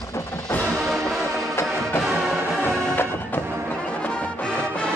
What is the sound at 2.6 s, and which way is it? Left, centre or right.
Music, left.